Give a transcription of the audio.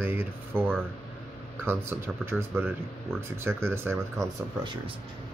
Made for constant temperatures, but it works exactly the same with constant pressures.